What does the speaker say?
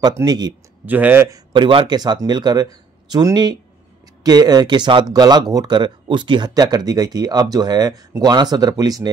पत्नी की जो है परिवार के साथ मिलकर चुन्नी के साथ गला घोंटकर उसकी हत्या कर दी गई थी। अब जो है गोहाना सदर पुलिस ने